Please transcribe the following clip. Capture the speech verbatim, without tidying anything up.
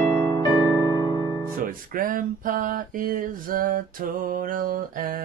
So it's Grandpa is a total.